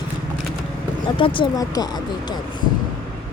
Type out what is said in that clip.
แล้วก็จะมาแกะอันนี้กัน